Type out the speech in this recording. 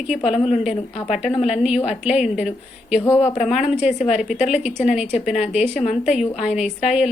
పొలములుండెను. ఆ పట్టణములన్నీయు అట్లే ఉండెను. యెహోవా ప్రమాణము చేసి వారి పితరులకిచ్చెనని చెప్పిన దేశమంతయు ఆయన ఇశ్రాయేలు.